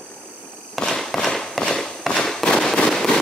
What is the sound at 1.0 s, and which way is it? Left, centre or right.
Firecracker, centre.